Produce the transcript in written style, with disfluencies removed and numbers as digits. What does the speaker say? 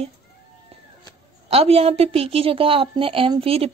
अब यहाँ पे P की जगह आपने MV।